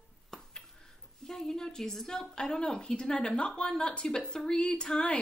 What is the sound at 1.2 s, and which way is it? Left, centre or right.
A woman's voice, centre.